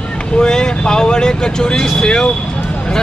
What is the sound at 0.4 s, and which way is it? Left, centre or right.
Speech, centre.